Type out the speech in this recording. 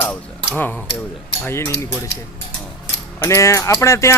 આવશે. હા. એવું છે. હા, એની ઘોડે છે. અને આપણે ત્યાં.